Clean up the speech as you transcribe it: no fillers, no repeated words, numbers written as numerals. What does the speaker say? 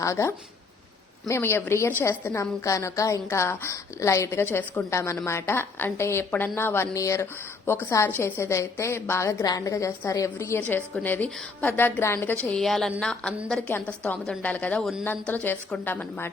బాగా మేము every year చేస్తున్నాం కనుక ఇంకా లైట్గా చేసుకుంటామన్నమాట. అంటే ఎప్పుడన్నా 1 ఇయర్ ఒకసారి చేసేదైతే బాగా గ్రాండ్గా చేస్తారు. ఎవ్రీ ఇయర్ చేసుకునేది పెద్ద గ్రాండ్గా చేయాలన్నా అందరికీ అంత స్తోమత ఉండాలి కదా, ఉన్నంతలో చేసుకుంటామన్నమాట.